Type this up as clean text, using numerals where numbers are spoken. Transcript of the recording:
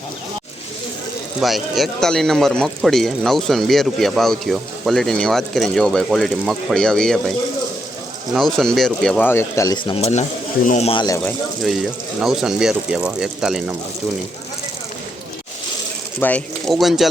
ભાઈ, 41 નંબર મગફળી 902 રૂપિયા ભાવ થયો. ક્વોલિટીની વાત કરીને જો ભાઈ, ક્વોલિટી મગફળી આવી છે ભાઈ. 902 રૂપિયા ભાવ 41 નંબરના. જૂનો માલ હે ભાઈ, જોઈ લો. 902 રૂપિયા ભાવ 41 નંબર જૂની. ભાઈ, 39.